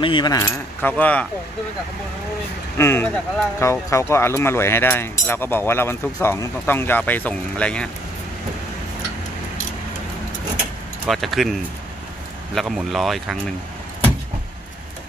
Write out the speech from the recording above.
ไม่มีปัญหาเขาก็ เขาก็อารมณ์มารวยให้ได้เราก็บอกว่าเราบรรทุกสองต้องจะไปส่งอะไรเงี้ย ก็จะขึ้น แล้วก็หมุนล้ออีกครั้งหนึ่ง